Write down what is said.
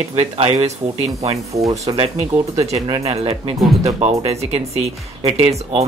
With iOS 14.4. So let me go to the general and let me go to the about. As you can see, it is on.